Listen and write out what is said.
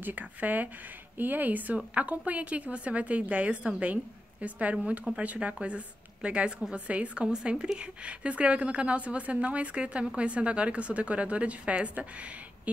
De café. E é isso. Acompanhe aqui que você vai ter ideias também. Eu espero muito compartilhar coisas legais com vocês, como sempre. Se inscreva aqui no canal se você não é inscrito, tá me conhecendo agora, que eu sou decoradora de festa.